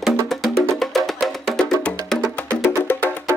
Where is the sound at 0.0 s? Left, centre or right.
Centre.